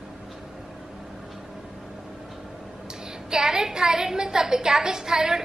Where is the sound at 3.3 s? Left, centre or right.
Centre.